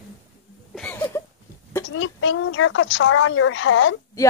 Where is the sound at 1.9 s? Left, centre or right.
Left.